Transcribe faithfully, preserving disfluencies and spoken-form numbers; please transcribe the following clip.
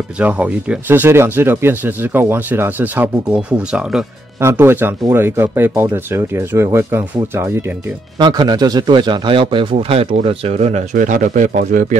比较好一点。其实两只的变形机构玩起来是差不多复杂的，那队长多了一个背包的折叠，所以会更复杂一点点。那可能就是队长他要背负太多的责任了，所以他的背包就会变。